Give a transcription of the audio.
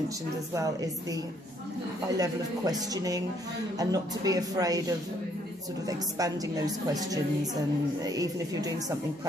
Mentioned as well is the high level of questioning and not to be afraid of sort of expanding those questions, and even if you're doing something.